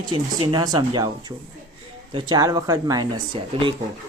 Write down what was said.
ચિહ્ન સમજાવું છું. તો ચાર વખત માઇનસ છે, તો દેખો.